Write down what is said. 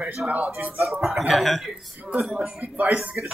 Yeah. Vice is gonna.